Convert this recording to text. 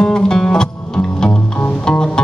(no speech)